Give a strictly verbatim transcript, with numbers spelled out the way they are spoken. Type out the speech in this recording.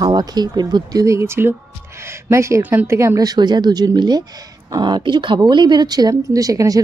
হাওয়া খেয়ে পেট ভর্তি হয়ে গেছিলো। ব্যাস, এখান থেকে আমরা সোজা দুজন মিলে কিছু খাবো বলেই বেরোচ্ছিলাম, কিন্তু সেখানে সে।